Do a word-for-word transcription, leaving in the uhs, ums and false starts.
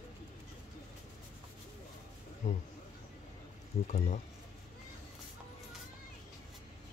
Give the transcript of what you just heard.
うん。いいかな。